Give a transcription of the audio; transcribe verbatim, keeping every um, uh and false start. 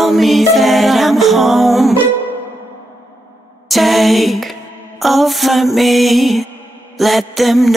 Me that I'm home. Take over me. Let them